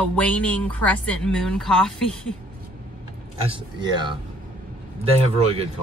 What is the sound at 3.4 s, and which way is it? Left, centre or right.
Speech, centre.